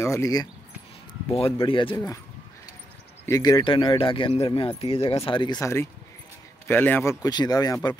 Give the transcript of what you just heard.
वाली है, बहुत बढ़िया जगह। ये ग्रेटर नोएडा के अंदर में आती है जगह सारी की सारी। पहले यहाँ पर कुछ नहीं था, यहाँ पर।